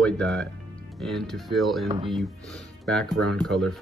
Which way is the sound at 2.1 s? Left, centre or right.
Centre.